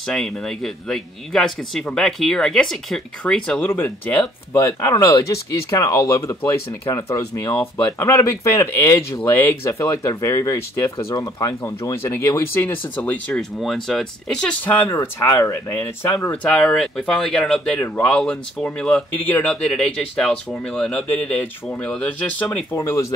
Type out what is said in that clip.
Same, and you guys can see from back here, I guess it creates a little bit of depth, but I don't know, it just is kind of all over the place, and it kind of throws me off. But I'm not a big fan of Edge legs. I feel like they're very, very stiff because they're on the pinecone joints, and again, we've seen this since Elite Series 1, so it's just time to retire it, man. It's time to retire it. We finally got an updated Rollins formula. Need to get an updated AJ Styles formula, an updated Edge formula. There's just so many formulas.